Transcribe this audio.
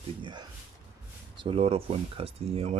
Here. So a lot of worm casting here.